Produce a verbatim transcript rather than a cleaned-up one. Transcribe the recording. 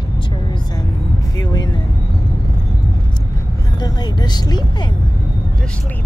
Pictures and viewing and and they're like they're sleeping. They're sleeping.